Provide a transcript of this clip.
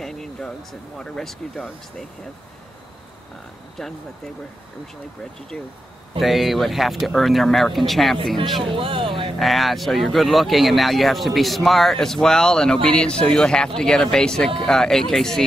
Companion dogs and water rescue dogs, they have done what they were originally bred to do. They would have to earn their American championship. And so you're good looking, and now you have to be smart as well and obedient, so you have to get a basic AKC.